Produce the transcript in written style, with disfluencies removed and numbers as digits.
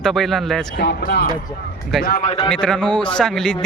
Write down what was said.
बैल आणलाय आज काय? गजा. मित्रांनो, सांगली.